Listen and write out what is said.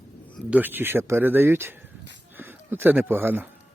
Дощі ще передають. Ну, це непогано.